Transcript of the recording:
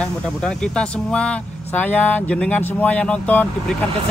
Mudah-mudahan kita semua, saya, jenengan semua yang nonton diberikan kesehatan.